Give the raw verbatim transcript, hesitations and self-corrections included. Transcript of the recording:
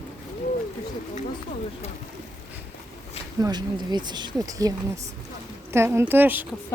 Можна дивитися, що тут є у нас. Та он теж кафе.